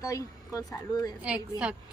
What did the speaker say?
Estoy con salud, estoy bien. Exacto.